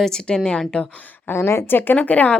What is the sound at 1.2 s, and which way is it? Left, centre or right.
Speech, left.